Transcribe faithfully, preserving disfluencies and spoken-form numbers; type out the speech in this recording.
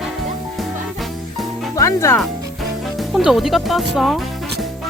뭐 앉아. 혼자 어디 갔다 왔어?